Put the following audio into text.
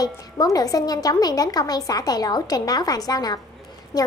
Bốn nữ sinh nhanh chóng mang đến công an xã Tề Lỗ trình báo và giao nộp. Nhận.